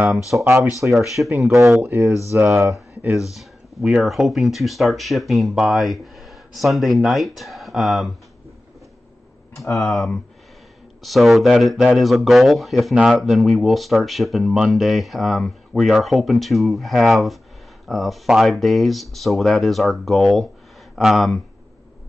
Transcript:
So obviously our shipping goal is we are hoping to start shipping by Sunday night. So that is a goal. If not, then we will start shipping Monday. We are hoping to have 5 days, so that is our goal.